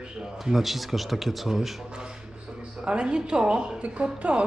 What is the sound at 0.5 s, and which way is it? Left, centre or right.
Speech, centre.